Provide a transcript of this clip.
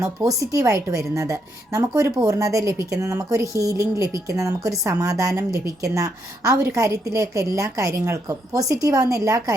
പോസിറ്റീവായിട്ട് വരുന്നത്, നമുക്കൊരു പൂർണ്ണത ലഭിക്കുന്ന, നമുക്കൊരു ഹീലിംഗ് ലഭിക്കുന്ന, നമുക്കൊരു സമാധാനം ലഭിക്കുന്ന ആ ഒരു കാര്യത്തിലേക്ക് എല്ലാ കാര്യങ്ങൾക്കും പോസിറ്റീവാകുന്ന എല്ലാ.